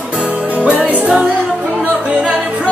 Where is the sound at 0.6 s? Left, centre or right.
Right.